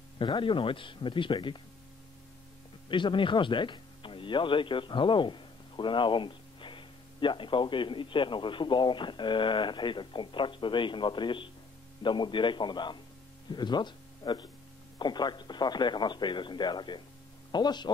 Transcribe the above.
Radio Noord, met wie spreek ik? Is dat meneer Grasdijk? Jazeker. Hallo. Goedenavond. Ja, ik wou ook even iets zeggen over het voetbal. Het hele contractbewegen wat er is, dat moet direct van de baan. Het wat? Het contract vastleggen van spelers en dergelijke. Alles?